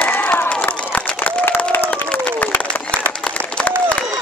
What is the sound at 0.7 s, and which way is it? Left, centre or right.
Run, left.